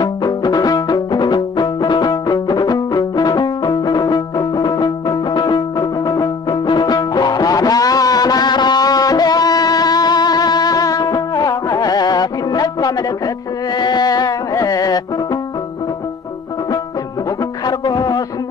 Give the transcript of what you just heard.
አራዳ ለአራዳ ሲነፋ መለከት ትንቡክ አርጎ።